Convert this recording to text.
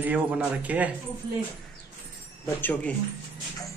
ये वो बना रखे है बच्चों की।